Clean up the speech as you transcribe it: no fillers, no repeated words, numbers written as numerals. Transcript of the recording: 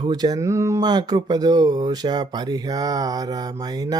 బహుజన్మ కృపదోష పరిహారమైన.